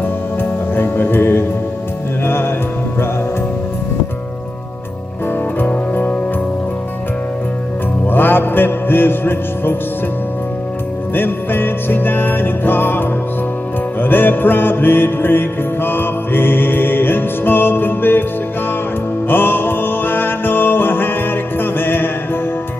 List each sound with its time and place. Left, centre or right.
0.0 s music: left
5.6 s music: left
8.1 s music: left
11.1 s music: left
19.2 s music: left